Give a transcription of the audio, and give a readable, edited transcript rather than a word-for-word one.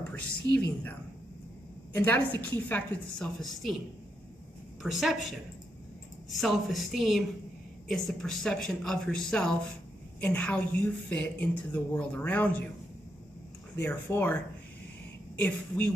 Perceiving them. And that is the key factor to self-esteem. Perception. Self-esteem is the perception of yourself and how you fit into the world around you. Therefore, if we